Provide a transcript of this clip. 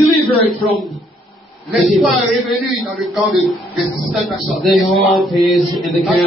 Delivered from L'espoir est revenu dans le camp de certaines personnes. The hope is in the camp.